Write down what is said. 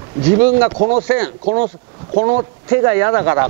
自分がこの線、この手が嫌だから。